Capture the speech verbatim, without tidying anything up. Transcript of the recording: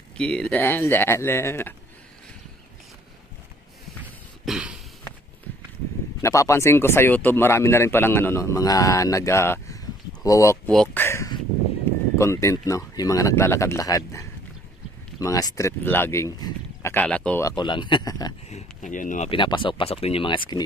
Kilala. Napapansin ko sa YouTube, marami na rin palang ano no, mga nag uh, walk walk content, no, yung mga naglalakad-lakad, mga street vlogging. Akala ko ako lang. Ayun, mga pinapasok-pasok din yung mga skinny.